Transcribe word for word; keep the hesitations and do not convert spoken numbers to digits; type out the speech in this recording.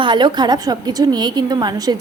ভালো খারাপ সব কিছু নিয়েই কিন্তু মানুষের।